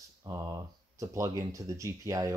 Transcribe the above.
to plug into the GPIO.